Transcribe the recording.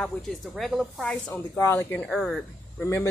Which is the regular price on the garlic and herb. Remember,